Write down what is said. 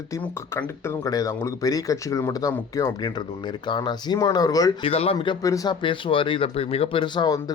திமுக கண்டக்டரும் கிடையாது. அவங்களுக்கு பெரிய கட்சிகள் மட்டும் தான் முக்கியம் அப்படின்றது ஒன்று இருக்கு. ஆனால் சீமான் அவர்கள் இதெல்லாம் மிக பெருசாக பேசுவார், இதை மிக பெருசாக வந்து